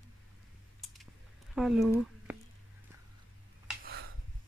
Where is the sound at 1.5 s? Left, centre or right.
Centre.